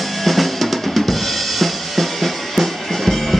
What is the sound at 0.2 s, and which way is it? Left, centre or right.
Drum kit, centre.